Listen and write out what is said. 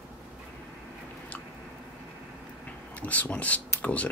This one goes at